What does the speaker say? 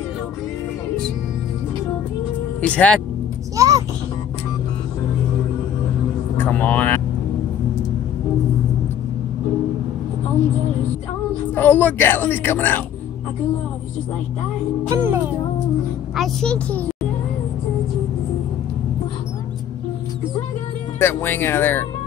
He's hatched. Look. Come on out. Oh, look, Gatlin, he's coming out. I think he. That wing out of there.